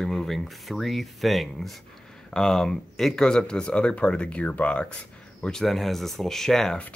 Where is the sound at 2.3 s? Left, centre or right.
Centre.